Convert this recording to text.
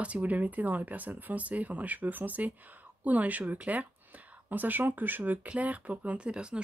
Si vous les mettez dans les personnes foncées, enfin dans les cheveux foncés ou dans les cheveux clairs, en sachant que cheveux clairs peut représenter des personnes aux